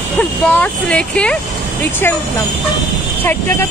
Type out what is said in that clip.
বাস রেখে রিক্সায় উঠলাম। 60 টাকা।